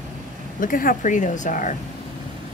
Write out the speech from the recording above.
Look at how pretty those are.